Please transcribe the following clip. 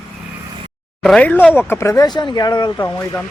రైల్లో ఒక్క ప్రదేశానికి ఏడ వెళ్తాము, ఇదంతా.